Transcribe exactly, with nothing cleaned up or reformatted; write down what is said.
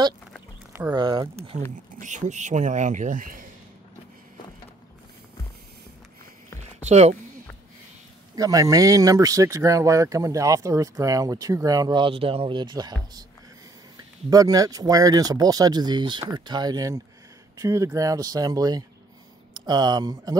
Or uh, let me sw swing around here. So, got my main number six ground wire coming down off the earth ground with two ground rods down over the edge of the house. Bug nets wired in, so both sides of these are tied in to the ground assembly. Um, and